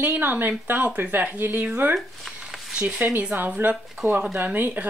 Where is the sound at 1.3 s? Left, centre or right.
Right.